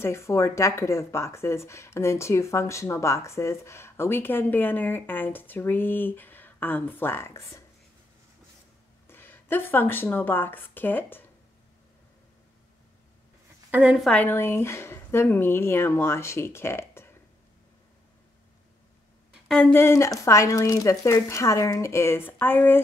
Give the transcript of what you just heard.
Say 4 decorative boxes and then 2 functional boxes, a weekend banner, and 3 flags. The functional box kit. And then finally, the medium washi kit. And then finally, the third pattern is Iris.